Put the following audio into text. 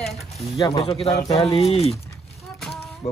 Iya, besok kita ke Bali.